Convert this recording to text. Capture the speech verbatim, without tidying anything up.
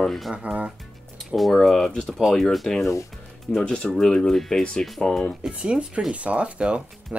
Uh-huh. Or uh, just a polyurethane, or you know, just a really, really basic foam. It seems pretty soft though.